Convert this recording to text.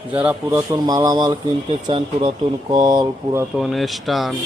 যারা পুরাতন মালামাল কিনতে চান, পুরাতন কল, পুরাতন স্ট্যান্ড।